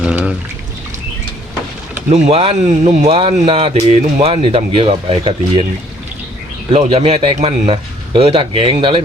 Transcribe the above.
นุ่มหวานนุ่มหวานนาตีนุ่มหวานนี่ทำเกี่ยวกับไอ้กะทิเย็น เราจะไม่ให้แตกมันนะเออถ้าแกงแต่อะไร